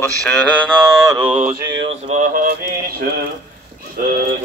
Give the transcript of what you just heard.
Się narodził Zbawiciel.